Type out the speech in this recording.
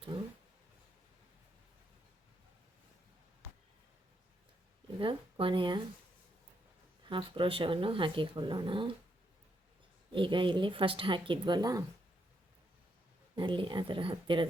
ಈಗ ಕೊನೆಯ ಹಾಫ್ ಕ್ರೋಶವನ್ನು ಹಾಕಿಕೊಳ್ಳೋಣ. ಈಗ ಇಲ್ಲಿ ಫಸ್ಟ್ ಹಾಕಿದ್ವಲ್ಲ, ಅಲ್ಲಿ ಅದರ ಹತ್ತಿರದ.